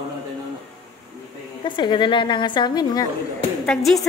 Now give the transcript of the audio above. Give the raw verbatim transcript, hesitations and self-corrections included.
Kasi gadala na nga sa amin nga. Tag.